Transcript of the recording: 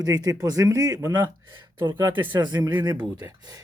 Буде йти по землі, вона торкатися землі не буде.